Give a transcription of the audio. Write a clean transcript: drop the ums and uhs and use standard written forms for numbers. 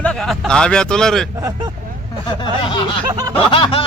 आव्या तुला रे.